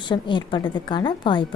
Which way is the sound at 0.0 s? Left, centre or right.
Centre.